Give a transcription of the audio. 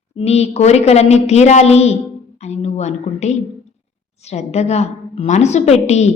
నీ కోరికలన్నీ తీరాలి అని నువ్వు అనుకుంటే శ్రద్ధగా మనసు పెట్టి.